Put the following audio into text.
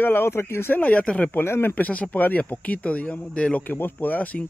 La otra quincena ya te repones, me empezás a pagar ya poquito, digamos, de lo que vos podás, 5.